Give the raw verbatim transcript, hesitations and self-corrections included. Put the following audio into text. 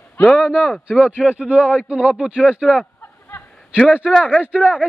Non, non, c'est bon, tu restes dehors avec ton drapeau, tu restes là. Tu restes là, reste là, reste.